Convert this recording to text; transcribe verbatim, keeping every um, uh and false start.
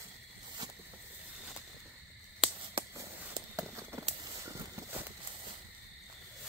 (no speech)